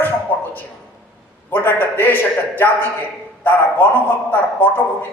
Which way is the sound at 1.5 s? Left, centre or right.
Left.